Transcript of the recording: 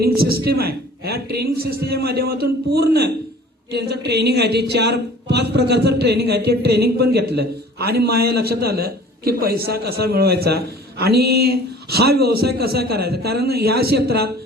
Training system आहे. ह्या training सिस्टीमच्या माध्यमातून पूर्ण त्यांचं ट्रेनिंग आहे, ते 4-5 प्रकारचं ट्रेनिंग आहे, ते ट्रेनिंग पण घेतलं आणि माझ्या लक्षात आलं की पैसा कसा मिळवायचा आणि हा व्यवसाय कसा करायचा, कारण ह्या क्षेत्रात.